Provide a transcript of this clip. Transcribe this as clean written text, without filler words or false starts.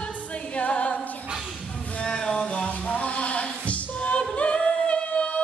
ועולמי. שבני.